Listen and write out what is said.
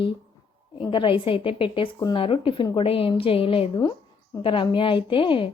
ఇంకా రైస్ అయితే పెట్టేసుకున్నారు. టిఫిన్ కూడా ఏం చేయలేదు. ఇంకా రమ్య అయితే.